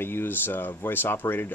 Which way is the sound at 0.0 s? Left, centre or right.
Left.